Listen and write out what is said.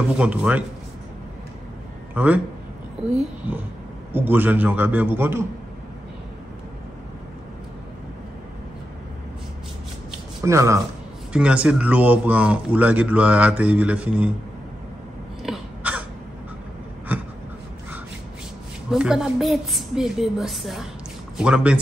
Pou kont ou, right? Pa vre? Wi. Bon, ou gwo jèn jan, ou ka benyen pou kont ou? Kounye a la, pinga se dlo a ou pran, ou lage dlo a atè epi lè fini. Non. Mwen konn ap benyen ti bebe bòs la. Ou konn ap benyen.